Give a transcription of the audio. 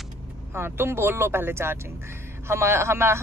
हाँ तुम बोल लो पहले चार्जिंग। हम।